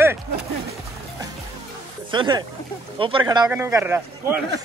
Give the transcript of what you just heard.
सुन, ऊपर खड़ा होकर नहीं कर रहा। कौन?